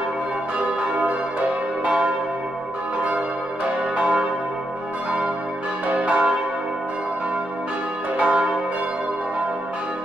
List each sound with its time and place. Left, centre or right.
3.9 s church bell: right
5.9 s change ringing: right
8.2 s change ringing: right